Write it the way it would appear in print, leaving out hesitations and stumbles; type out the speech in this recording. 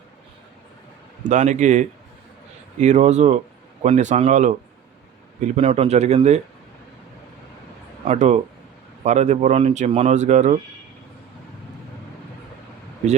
దానికి ఈరోజు కొన్ని సంఘాలు పిలుపునివ్వటం జరిగింది. అటు పార్వతీపురం నుంచి మనోజ్ గారు, విజయ.